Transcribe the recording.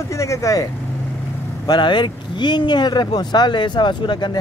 Tiene que caer para ver quién es el responsable de esa basura que han dejado.